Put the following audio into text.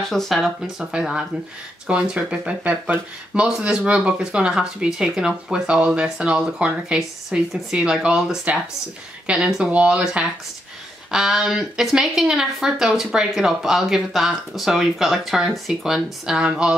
Special setup and stuff like that, and it's going through it bit by bit, but most of this rule book is going to have to be taken up with all this and all the corner cases, so you can see like all the steps getting into the wall of text. It's making an effort though to break it up, I'll give it that. So you've got like turn sequence, all